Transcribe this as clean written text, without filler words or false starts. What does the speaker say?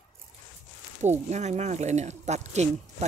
ปลูกง่ายมากเลยเนี่ย ตัดกิ่งตัด